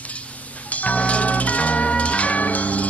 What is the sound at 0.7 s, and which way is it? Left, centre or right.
Music, left.